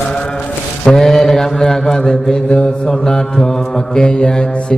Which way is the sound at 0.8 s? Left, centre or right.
Centre.